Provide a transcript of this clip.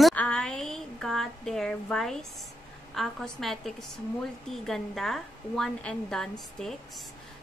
I got their Vice Cosmetics Multi Ganda One and Done Sticks.